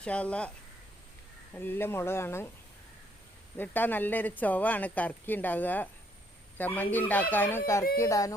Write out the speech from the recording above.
ഇൻഷാ അല്ലാ നല്ല മുളകാണ്. ഇതിട്ടാൽ നല്ലൊരു ചൊവാണ് കറക്കി ഉണ്ടാകുക. ചമ്മന്തി ഉണ്ടാക്കാനും കറക്കിയിടാനും.